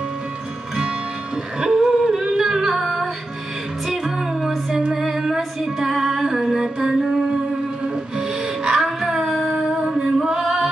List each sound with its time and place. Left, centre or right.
1.6 s humming: centre
3.8 s music: centre
4.9 s female singing: centre
8.2 s music: centre
8.8 s female singing: centre